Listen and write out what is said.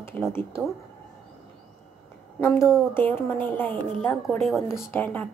ಕೀಳೋದಿತ್ತು. ನಮ್ಮದು ದೇವ್ರ ಮನೆ ಇಲ್ಲ, ಏನಿಲ್ಲ, ಗೋಡೆ ಒಂದು ಸ್ಟ್ಯಾಂಡ್.